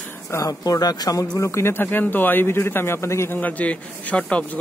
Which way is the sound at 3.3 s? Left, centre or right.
Centre.